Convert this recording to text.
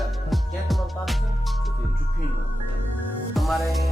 ક્યાં તમારું કામ છે? જુફીનું. તમારે.